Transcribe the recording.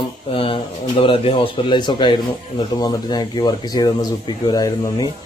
എന്താ പറയുക, അദ്ദേഹം ഹോസ്പിറ്റലൈസ് ഒക്കെ ആയിരുന്നു. എന്നിട്ടും വന്നിട്ട് ഞങ്ങൾക്ക് വർക്ക് ചെയ്തെന്ന സുപ്പിക്ക് 1000 നന്ദി.